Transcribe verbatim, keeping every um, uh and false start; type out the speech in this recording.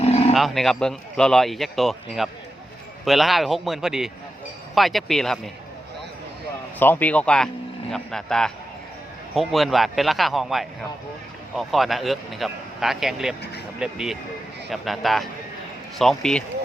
เอานี่ครับเบิ้งรอๆอีกจักตัวนี่ครับ เปิดราคาไปหกหมื่นพอดี ควายจักปีแล้วครับนี่ สองปีกว่าๆนี่ครับหน้าตา หกหมื่นบาทเป็นราคาห้องไว้นะครับ ออกข้อหน้าเอื้อกนี่ครับขาแข็งเล็บครับเล็บดีครับหน้าตา สองปี